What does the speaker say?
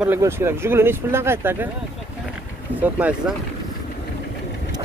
Birlik bo'lishi kerak. Jiguli nechi puldan qaytdi aka? Sotmaysiz, a?